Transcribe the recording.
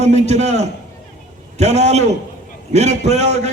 సంబంధించిన కెనాలు నిరుపయోగ.